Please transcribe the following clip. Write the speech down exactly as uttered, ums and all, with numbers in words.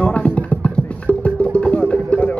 No, hasta que se pare.